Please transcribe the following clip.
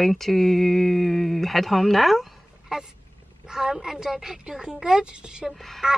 Going to head home now. Head home and then you can go to the gym.